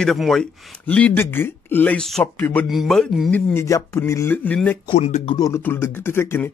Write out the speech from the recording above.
Def mooy lii dëgg lay soppi ba nit ñi jàpp ni li nekkoon dëgg doonatul dëgg, te fekk ni.